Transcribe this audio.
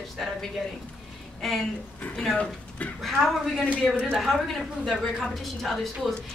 That I've been getting. And, you know, how are we going to be able to do that? How are we going to prove that we're a competition to other schools?